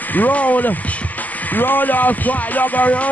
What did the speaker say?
Roll. Roll outside, roll.